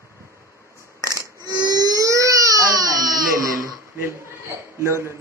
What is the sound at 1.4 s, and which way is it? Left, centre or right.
Crying, right.